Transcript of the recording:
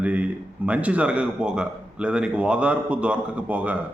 మరి మంచి జరగకపోగా లేదా నీకు ఓదార్పు దొరకకపోగా.